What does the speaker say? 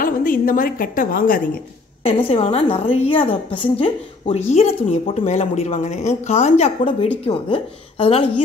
அதனால் வந்து இந்த மாதிரி கட்டை வாங்காதீங்க. என்ன செய்வாங்கன்னா நிறைய அதை பிசைஞ்சு ஒரு ஈர துணியை போட்டு மேலே மூடிடுவாங்க. காஞ்சா கூட வெடிக்கும் அது. அதனால்.